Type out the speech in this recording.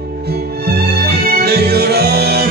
De llorar.